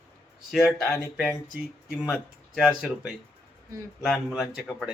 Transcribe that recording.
Shirt आणि पॅन्टची किंमत 400 रुपये. लहान मुलांचे कपडे.